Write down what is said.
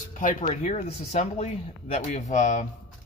Pipe right here, this assembly that we have